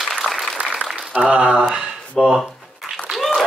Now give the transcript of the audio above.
아, 뭐.